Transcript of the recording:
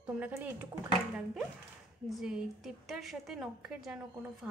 তোমরা খালি এটুকু খেয়াল রাখবে যে এই টিপটার সাথে নখের যেন কোনো